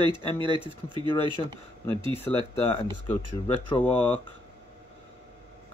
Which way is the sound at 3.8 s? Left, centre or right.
Centre.